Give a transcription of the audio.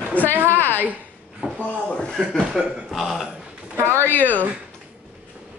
Say hi. Father. Hi. How are you?